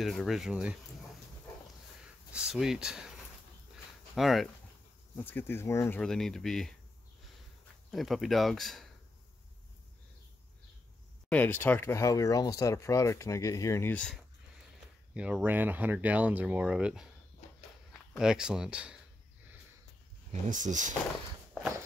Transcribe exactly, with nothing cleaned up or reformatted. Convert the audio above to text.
Did it originally. Sweet. All right, let's get these worms where they need to be. Hey, puppy dogs. I just talked about how we were almost out of product, and I get here and he's, you know, ran a hundred gallons or more of it. Excellent. And this is